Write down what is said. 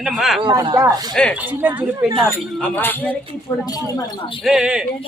என்னம்மா? நான் யார்? சின்னஞ்சிறு பெண்ணாவி. ஆமா. எனக்கு இப்பொழுது திருமணமா? ஏ, ஏ.